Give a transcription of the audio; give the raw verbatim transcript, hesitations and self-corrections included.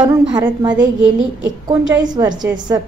तरुण भारतमध्ये गेली एकोणचाळीस वर्षे.